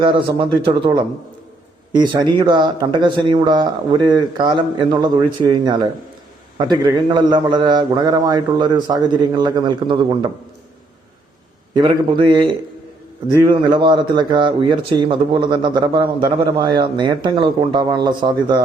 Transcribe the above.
സംബന്ധിച്ചിടത്തോളം ഈ ശനിയുടെ കണ്ടകശനിയുടെ ഒരു കാലം എന്നുള്ളത് ഒഴിച്ചു കഴിഞ്ഞാൽ മറ്റ് ഗ്രഹങ്ങളെല്ലാം വളരെ ഗുണകരമായിട്ടുള്ളൊരു സാഹചര്യങ്ങളിലൊക്കെ നിൽക്കുന്നത് കൊണ്ടും ഇവർക്ക് പൊതുവെ ജീവിത നിലവാരത്തിലൊക്കെ ഉയർച്ചയും അതുപോലെ തന്നെ ധനപരമായ നേട്ടങ്ങളൊക്കെ ഉണ്ടാവാനുള്ള സാധ്യത.